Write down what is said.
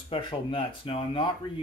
Special nuts. Now I'm not reusing.